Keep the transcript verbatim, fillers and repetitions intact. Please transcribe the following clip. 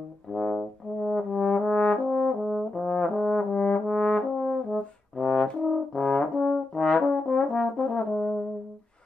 (no speech)